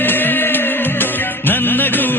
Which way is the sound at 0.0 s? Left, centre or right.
Left.